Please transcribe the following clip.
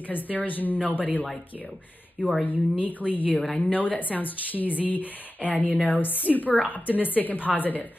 Because there is nobody like you. You are uniquely you. And I know that sounds cheesy and, you know, super optimistic and positive.